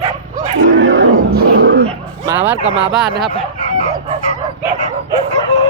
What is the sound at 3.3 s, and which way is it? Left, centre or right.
Chicken, left.